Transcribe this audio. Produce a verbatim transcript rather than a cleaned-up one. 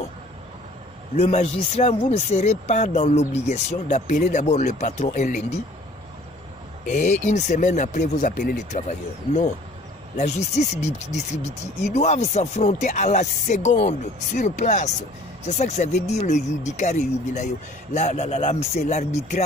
Le magistrat, vous ne serez pas dans l'obligation d'appeler d'abord le patron un lundi et une semaine après, vous appelez les travailleurs. Non. La justice distributive, ils doivent s'affronter à la seconde, sur place. C'est ça que ça veut dire le judicare jubilaio, la, la, la, la, c'est l'arbitrage.